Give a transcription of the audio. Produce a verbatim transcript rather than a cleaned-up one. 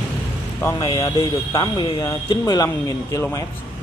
Con này đi được tám mươi, chín mươi lăm nghìn ki lô mét.